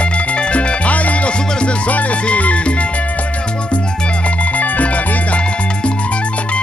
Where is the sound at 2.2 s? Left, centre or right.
Left.